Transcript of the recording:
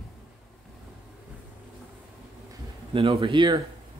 And then over here,